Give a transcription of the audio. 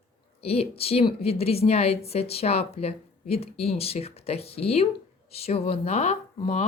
І чим відрізняється чапля від інших птахів, що вона має